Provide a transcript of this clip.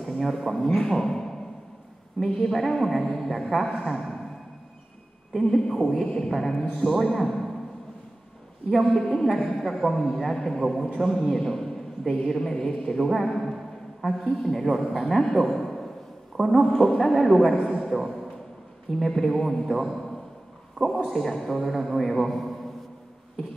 Señor conmigo? ¿Me llevará a una linda casa? ¿Tendré juguetes para mí sola? Y aunque tenga rica comida, tengo mucho miedo de irme de este lugar. Aquí en el orfanato conozco cada lugarcito y me pregunto, ¿cómo será todo lo nuevo?